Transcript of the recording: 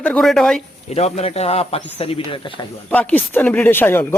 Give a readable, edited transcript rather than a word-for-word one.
গরু এটা ভাই? এটাও আপনার একটা পাকিস্তানি ব্রিডের একটা শাহিওয়াল। পাকিস্তানি ব্রিডের শাহিওয়াল।